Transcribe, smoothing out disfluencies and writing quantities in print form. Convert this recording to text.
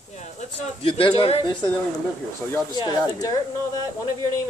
Yeah, let's not. They say they don't even live here, so y'all just stay out of here. The dirt and all that. One of your name.